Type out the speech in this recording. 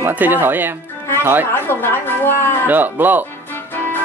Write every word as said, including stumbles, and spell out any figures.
Mà Thiên cho thổi em. Thổi. Thổi cùng thổi. Wow. Được, blow.